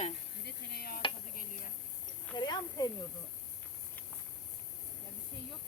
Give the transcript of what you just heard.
Bir de tereyağı tadı geliyor. Tereyağı mı sevmiyordu? Ya bir şey yok.